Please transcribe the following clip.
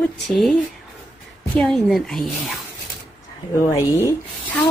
꽃이 피어있는 아이예요. 자, 요 아이.